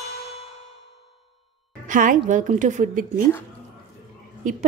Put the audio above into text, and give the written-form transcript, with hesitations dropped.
Hi, welcome to food with me. இப்போ